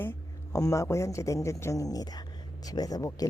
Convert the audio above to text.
엄마하고 현재 냉전 중입니다. 집에서 못.